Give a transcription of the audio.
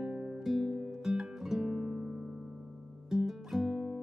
(no speech)